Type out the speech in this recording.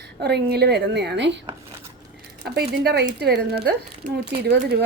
റിങ്ങിൽ വരുന്നതാണ്. അപ്പോൾ ഇതിന്റെ റേറ്റ് വരുന്നത് 120 രൂപ.